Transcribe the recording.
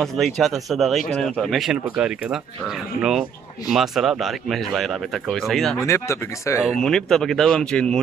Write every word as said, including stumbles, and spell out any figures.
مسله چاته څه دغه کنه، permission پکاري کنه، نو ما سره direct message باندې رابطه کوي، صحیح ده؟ منیب ته پکې څه؟ او منیب ته پکې دا وایم چې.